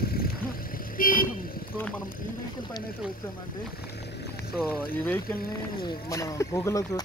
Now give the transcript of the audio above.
So మనం ఈ vehicle పైన అయితే వచ్చామండి. సో ఈ వెహికల్ని మనం గూగుల్లో చూస్తే.